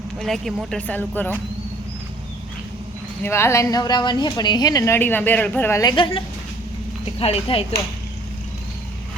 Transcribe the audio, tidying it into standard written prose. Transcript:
ઓલા કે મોટર ચાલુ કરો ને આ લાઈન નવરાવાની હે, પણ એ હે ને નળીમાં બેરલ ભરવા લેગા ને તે ખાલી થાય તો.